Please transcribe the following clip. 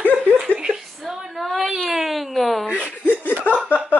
You're so annoying.